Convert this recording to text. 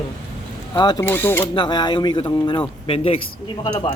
Ah, tumutukod na kaya umikot ang ano, Bendix. Hindi makalabas.